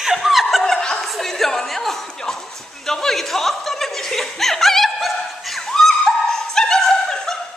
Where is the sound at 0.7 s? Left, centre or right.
Centre.